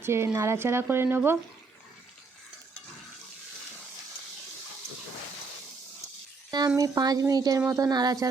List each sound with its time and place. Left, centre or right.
0.0 s speech: right
6.7 s speech: right